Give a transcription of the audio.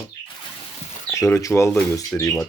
Şöyle çuvalı da göstereyim.